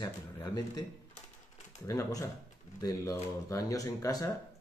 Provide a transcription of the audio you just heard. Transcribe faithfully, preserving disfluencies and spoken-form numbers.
Pero realmente, te voy a una cosa, de los daños en casa,